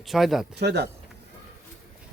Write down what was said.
ছয় দাঁত। ছয় দাঁত।